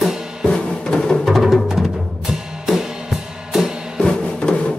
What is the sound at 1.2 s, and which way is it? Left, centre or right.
Music, centre.